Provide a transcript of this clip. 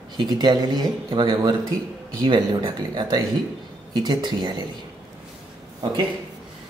ही किती आलेली आहे? हे बघा, वरती ही व्हॅल्यू टाकली, आता ही इथे थ्री आलेली. ओके.